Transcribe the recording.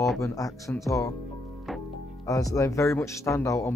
Carbon accents are, as they very much stand out on